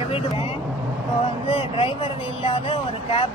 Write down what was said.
வீடு இப்போ வந்து டிரைவர் இல்லாத ஒரு கேப்.